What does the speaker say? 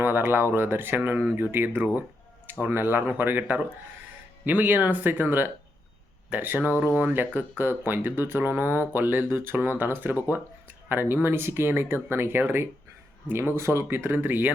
ಅದಾರಲ್ಲ, ಅವರು ದರ್ಶನ್ ಜೊತೆ ಇದ್ದರು, ಅವ್ರನ್ನೆಲ್ಲರನ್ನೂ ಹೊರಗಿಟ್ಟಾರು. ನಿಮಗೇನು ಅನಿಸ್ತೈತೆ ಅಂದ್ರೆ, ದರ್ಶನ್ ಅವರು ಒಂದು ಲೆಕ್ಕಕ್ಕೆ ಕೊಂದಿದ್ದು ಚಲೋನೋ ಕೊಲ್ಲಿದ್ದು ಚಲೋನೋ ಅಂತ ಅನಿಸ್ತಿರ್ಬೇಕು. ಆದ್ರೆ ನಿಮ್ಮ ಅನಿಸಿಕೆ ಏನೈತೆ ಅಂತ ನನಗೆ ಹೇಳ್ರಿ. ನಿಮಗೆ ಸ್ವಲ್ಪ ಇದ್ರಿಂತ್ರ ಏನು.